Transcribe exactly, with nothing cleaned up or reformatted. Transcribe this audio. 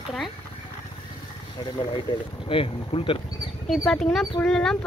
அப்படியே மேலே ஹைட் எடு. ஏய், புல் தர. இப்போ பார்த்தீங்கன்னா புல்லெல்லாம்.